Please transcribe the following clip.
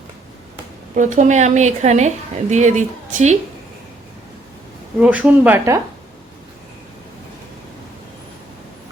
প্রথমে আমি এখানে দিয়ে দিচ্ছি রসুন বাটা।